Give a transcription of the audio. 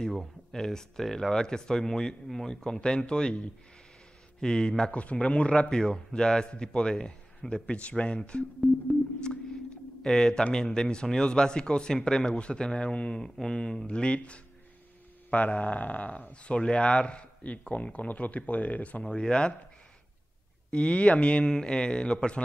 La verdad que estoy muy, muy contento y me acostumbré muy rápido ya a este tipo de pitch bend. También de mis sonidos básicos siempre me gusta tener un lead para solear y con otro tipo de sonoridad. Y a mí en lo personal